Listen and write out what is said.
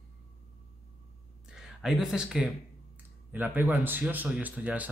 Hay veces que el apego ansioso, y esto ya es